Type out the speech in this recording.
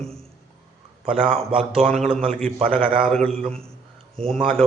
പല വാഗ്ദാനങ്ങളും നൽകി പല കരാറുകളിലും മൂന്നാം.